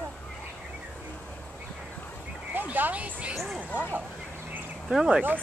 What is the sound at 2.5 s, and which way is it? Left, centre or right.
Speech, right.